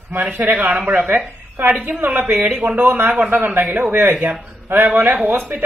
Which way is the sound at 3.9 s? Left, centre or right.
Right.